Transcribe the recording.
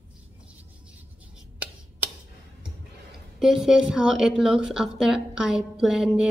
This is how it looks after I blend it.